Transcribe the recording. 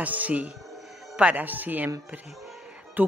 Así, para siempre. Tú.